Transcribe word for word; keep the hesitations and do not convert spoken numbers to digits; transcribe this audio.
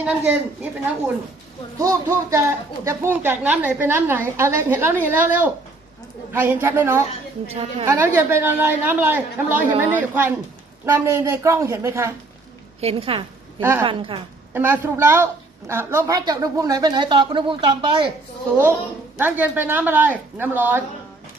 น้ำเย็นนี่เป็นน้ำอุ่น ทูบทูบจะจะพุ่งจากน้ำไหนไปน้ำไหนอะไรเห็นแล้วนี่แล้วเร็วใครเห็นชัดไหมเนาะ ชัดค่ะ อ่ะน้ำเย็นเป็นอะไรน้ำอะไร น้ำร้อนเห็นไหมนี่ควันน้ำในในกล้องเห็นไหมคะ เห็นค่ะ เห็นควันค่ะ เห็นมาสรุปแล้วอ่ะลมพัดจากอุณหภูมิไหนไปไหนต่ออุณหภูมิต่ำไป สูง น้ำเย็นไปน้ำอะไร น้ำร้อน